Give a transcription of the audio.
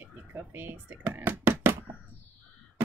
Get your coffee, stick that in.